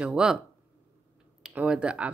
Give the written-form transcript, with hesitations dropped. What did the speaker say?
Show up, or the